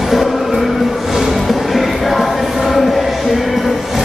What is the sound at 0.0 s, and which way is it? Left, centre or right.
Music, centre.